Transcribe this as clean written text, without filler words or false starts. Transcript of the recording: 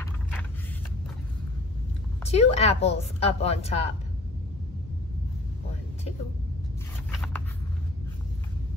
Two apples up on top. 1, 2.